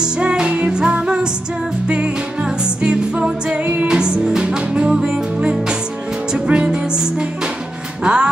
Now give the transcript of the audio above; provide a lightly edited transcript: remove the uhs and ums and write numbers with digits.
Shape, I must have been asleep for days. I'm moving lips to breathe his name.